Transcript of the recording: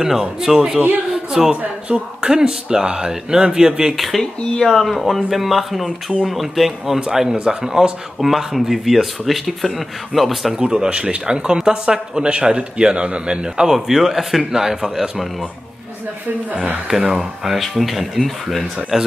Genau, so Künstler halt, ne? Wir kreieren und wir machen und tun und denken uns eigene Sachen aus und machen, wie wir es für richtig finden. Und ob es dann gut oder schlecht ankommt, das sagt und entscheidet ihr dann am Ende. Aber wir erfinden einfach erstmal nur. Wir sind Erfinder. Ja, genau. Aber ich bin kein Influencer. Also